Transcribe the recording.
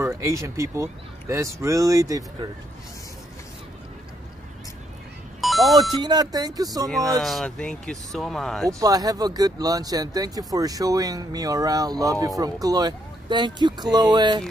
For Asian people, that's really difficult. Oh, Tina, thank you so much. Thank you so much. Oppa, have a good lunch and thank you for showing me around. Love you from Chloe. Thank you, Chloe.